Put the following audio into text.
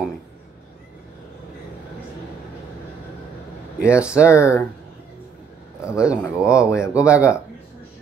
Me. Yes, sir. Oh, it's gonna go all the way up. Go back up.